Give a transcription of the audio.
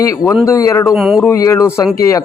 1237 ಸಂಖ್ಯೆಯ.